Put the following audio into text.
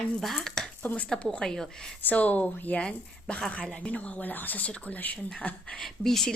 I'm back! Kumusta po kayo? So, yan. Baka akala nyo nawawala ako sa sirkulasyon ha. Busy.